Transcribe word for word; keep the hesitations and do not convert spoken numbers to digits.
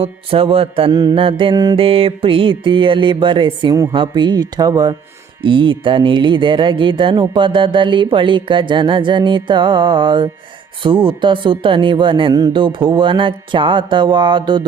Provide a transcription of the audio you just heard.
ಉತ್ಸವ ತನ್ನದೆಂದೇ ಪ್ರೀತಿಯಲಿ ಬರೆ ಸಿಂಹಪೀಠವ ಈತನಿಳಿದೆರಗಿದನು ಪದದಲ್ಲಿ ಬಳಿಕ ಜನಜನಿತ ಸೂತ ಸುತನಿವನೆಂದು ಭುವನ ಖ್ಯಾತವಾದುದು.